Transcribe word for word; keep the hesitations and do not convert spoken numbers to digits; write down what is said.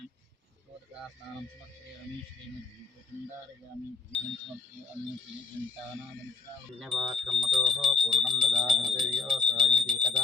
ಸ್ನಾನಂ ಸಮರ್ಪಯಾಮಿ. ಶ್ರೀಮದ್ಭಗವತಿಂ ಧಾರಯಾಮಿ. ದಿವ್ಯಂ ಸಮರ್ಪಯಾಮಿ. ಶ್ರೀಘಂಟಾನಾದಂ ಶ್ರಾವಣ್ಯಪಾತ್ರಂ ಮಧೋಃ ಪೂರ್ಣಂ ದದಾಮಿ. ಸಾನಿಧಿ.